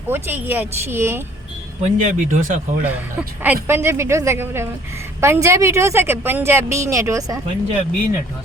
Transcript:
પહોંચી ગયા છીએ. પંજાબી ઢોસા ખવડાવવાના છે. આજ પંજાબી ઢોસા ખવડાવવાના. પંજાબી ઢોસા કે પંજાબી ને ઢોસા? પંજાબી ને ઢોસા.